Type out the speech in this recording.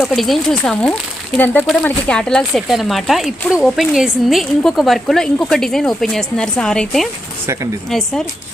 ఒక డిజైన్ చూసాము. ఇదంతా కూడా మనకి క్యాటలాగ్ సెట్ అనమాట. ఇప్పుడు ఓపెన్ చేసింది ఇంకొక వర్క్ లో ఇంకొక డిజైన్ ఓపెన్ చేస్తున్నారు సార్ అయితే. Second design. Yes sir.